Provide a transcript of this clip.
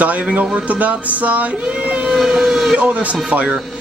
Diving over to that side. Oh, there's some fire.